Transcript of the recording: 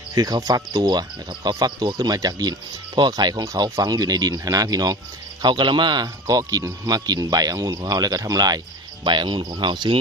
คือเขาฟักตัวนะครับ เขาฟักตัวขึ้นมาจากดิน เพราะว่าไข่ของเขาฝังอยู่ในดินนะพี่น้อง เขาก็ละมาเกาะกิน มากินใบองุ่นของเฮา แล้วก็ทำลายใบองุ่นของเฮา ซึ่ง